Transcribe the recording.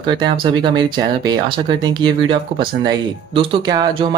करते हैं आप सभी का मेरे चैनल पे। आशा करते हैं कि ये वीडियो आपको पसंद आएगी। दोस्तों, क्या जो